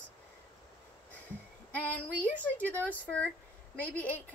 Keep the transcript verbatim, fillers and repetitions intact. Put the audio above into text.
And we usually do those for maybe eight.